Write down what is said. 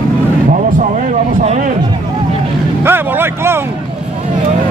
Vamos a ver, vamos a ver. ¡Eh, voló el clon!